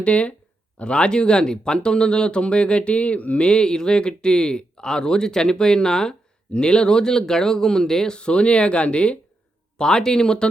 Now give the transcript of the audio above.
అంటే రాజీవ్ గాంధీ 1991 మే 21 ఆ రోజు చనిపోయిన నెల రోజులు గడవక ముందే సోనియా గాంధీ పార్టీని మొత్తం.